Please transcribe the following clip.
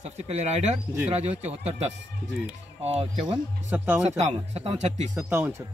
सबसे पहले राइडर, दूसरा जो है 7410 जी, और 54 57 57 57 36 57 36।